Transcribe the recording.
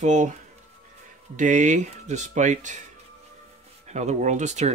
Full day despite how the world is turning.